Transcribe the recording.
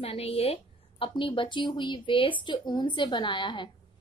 मैंने ये अपनी बची हुई वेस्ट ऊन से बनाया है।